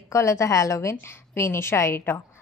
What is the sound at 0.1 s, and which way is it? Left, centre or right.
A woman's voice, left.